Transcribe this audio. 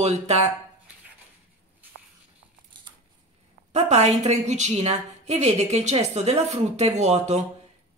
Papà entra in cucina e vede che il cesto della frutta è vuoto.